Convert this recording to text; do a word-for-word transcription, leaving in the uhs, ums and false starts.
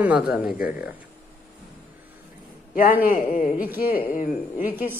Olmadığını görüyor. Yani e, Ricky, e, Ricky.